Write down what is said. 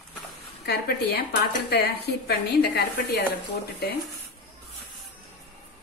கருப்பட்டியை பாத்திரத்தை ஹீட் பண்ணி இந்த கருப்பட்டியை அதில் போட்டுட்டு.